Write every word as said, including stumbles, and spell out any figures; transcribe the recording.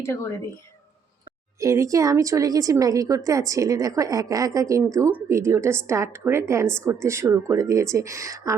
এটা করে দিই। এদিকে আমি চলে গেছি ম্যাগি করতে, আর ছেলে দেখো একা একা কিন্তু ভিডিওটা স্টার্ট করে ড্যান্স করতে শুরু করে দিয়েছে।